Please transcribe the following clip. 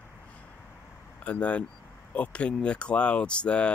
And then up in the clouds there,